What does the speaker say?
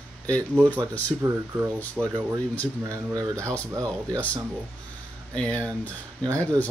It looked like the Supergirl's logo, or even Superman, or whatever, the House of El, the S symbol. And, you know, I had this.